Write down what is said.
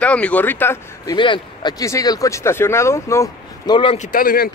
Mi gorrita y miren, aquí sigue el coche estacionado, no lo han quitado y miren.